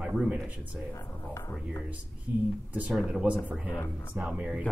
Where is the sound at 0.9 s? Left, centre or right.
Left.